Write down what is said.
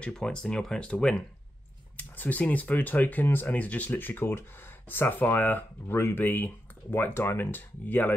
Points than your opponents to win. So we've seen these food tokens, and these are just literally called Sapphire, Ruby, White Diamond, Yellow.